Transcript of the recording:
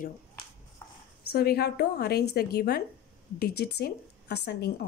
So we have to arrange the given digits in ascending